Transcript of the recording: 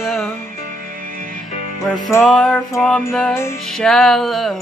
We're far from the shallow.